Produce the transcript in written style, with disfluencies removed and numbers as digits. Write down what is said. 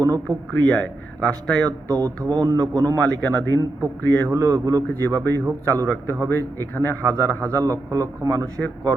কোনো প্রক্রিয়ায় রাষ্ট্রায়ত্ত অথবা অন্য কোনো মালিকানাধীন প্রক্রিয়ায় হলেও এগুলোকে যেভাবেই হোক চালু রাখতে হবে। এখানে হাজার হাজার লক্ষ লক্ষ মানুষের।